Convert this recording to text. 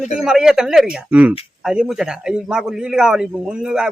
మళ్ళీ ఏతం లేరు ఇక. అది ముచ్చట. ఇది మాకు నీళ్ళు కావాలి ఇప్పుడు ముందుగా.